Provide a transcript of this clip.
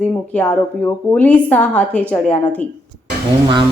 મુખ્ય આરોપીઓ પોલીસના હાથે ચડ્યા નથી. હું.